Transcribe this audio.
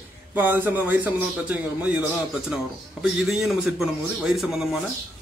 இப்போ அது சம்மந்தம் வயிறு சம்மந்தமான பிரச்சனை வரும்போது இதில் தான் பிரச்சனை வரும். அப்போ இதையும் நம்ம செட் பண்ணும்போது வயிறு சம்மந்தமான